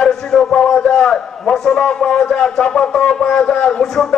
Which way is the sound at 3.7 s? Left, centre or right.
Centre.